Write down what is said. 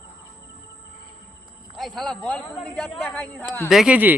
এই শালা বল কোন দিক যাচ্ছে দেখায়নি শালা। দেখেছি।